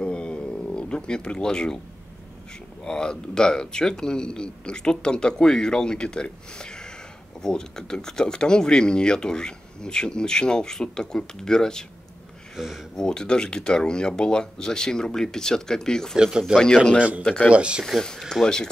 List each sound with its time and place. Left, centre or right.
0.0 s a sound: left
2.8 s speech: centre
12.5 s speech: centre
12.9 s speech: centre
16.2 s speech: centre
16.5 s speech: centre
17.5 s speech: right
17.8 s speech: centre